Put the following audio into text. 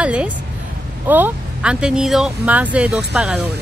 O han tenido más de dos pagadores.